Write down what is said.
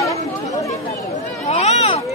হ্যাঁ।